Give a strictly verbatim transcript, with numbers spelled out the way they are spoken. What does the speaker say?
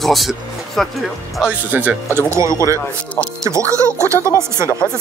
ます。座ってるよ。あ、いいっすよ、全然。あ、じゃあ僕も横で。あ、で、僕がこれちゃんとマスクするんだ。林。